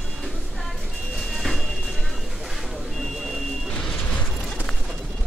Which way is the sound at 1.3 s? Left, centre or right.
Centre.